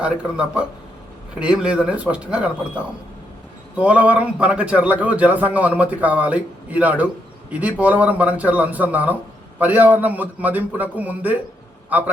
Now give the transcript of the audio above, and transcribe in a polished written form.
కార్యక్రమం తప్ప ఇక్కడ ఏం లేదనేది స్పష్టంగా కనపడతా ఉంది. పోలవరం బనకచర్లకు జలసంఘం అనుమతి కావాలి ఈనాడు. ఇది పోలవరం బనకచర్ల అనుసంధానం. పర్యావరణ మదింపునకు ముందే ఆ.